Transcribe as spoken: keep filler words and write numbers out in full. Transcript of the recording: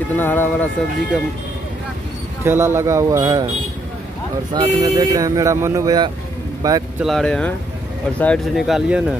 कितना हरा भरा सब्जी का ठेला लगा हुआ है। और साथ में देख रहे हैं मेरा मनु भैया बाइक चला रहे हैं और साइड से निकालिए ना।